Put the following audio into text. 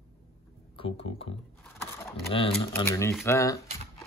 Cool, cool, cool. And then underneath that,